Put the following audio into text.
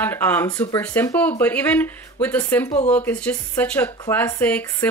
Super simple, but even with the simple look, it's just such a classic, simple.